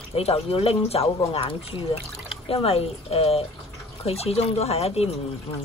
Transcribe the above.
你就要拎走個眼珠嘅，因為佢始終都係一啲唔。